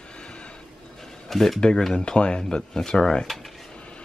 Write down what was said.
A bit bigger than planned, but that's alright.